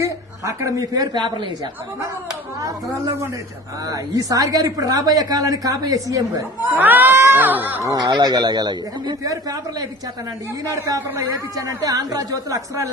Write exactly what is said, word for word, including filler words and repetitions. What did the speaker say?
అక్కడ మీ పేరు పేపర్లో వేసేస్తాను. ఆ, ఈసారి గారు ఇప్పుడు రాబోయే కాలానికి కాబోయే సీఎం గారు. ఆ, ఆ, అలాగే అలాగే అలాగే. ఇక మీ పేరు పేపర్లో వేపించేస్తానండి. ఈనాడు పేపర్లో వేపించానంటే ఆంధ్ర జ్యోతులు అక్షరాలు.